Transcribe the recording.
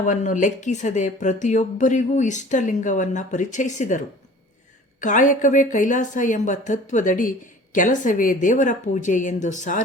ಲೆಕ್ಕಿಸದೆ ಪ್ರತಿಯೊಬ್ಬರಿಗೂ ಇಷ್ಟಲಿಂಗವನ್ನು ಪರಿಚಯಿಸಿದರು. ಕಾಯಕವೇ ಕೈಲಾಸ ಎಂಬ ತತ್ವದಡಿ ಕೆಲಸವೇ ದೇವರ ಪೂಜೆ ಎಂದು ಸಾರಿ.